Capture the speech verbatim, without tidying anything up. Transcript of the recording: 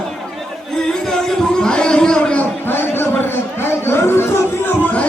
நீ இழுத்து இறங்கி தூக்க. கயிறு கீழே போடுங்க, கயிறு கீழே போடுங்க, கயிறு கீழே போடுங்க. கீழே போடு.